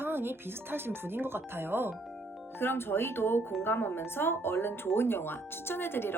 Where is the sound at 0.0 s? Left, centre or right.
Right.